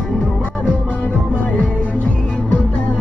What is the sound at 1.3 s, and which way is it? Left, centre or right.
Music, left.